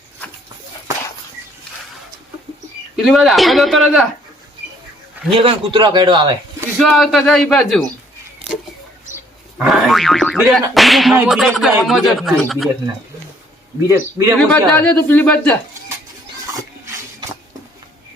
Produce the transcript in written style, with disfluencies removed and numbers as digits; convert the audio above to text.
પેલી બાજુ આગળ જતો રહે જા. અહીંયા કઈ કૂતરો કેડો આવે. ઈસો આવતા જા ઈ બાજુ. બ્રેક ના, બ્રેક ના, બ્રેક ના, બ્રેક ના, બ્રેક ના, બ્રેક બ્રેક. પેલી બાજુ જાજે તું, પેલી બાજુ જા.